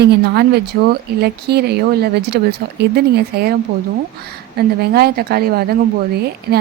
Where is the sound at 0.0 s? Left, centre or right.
Right.